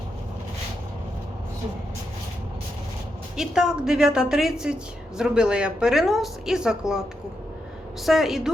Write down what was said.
Все. І так, 9:30 зробила я перенос і закладку. Все, іду.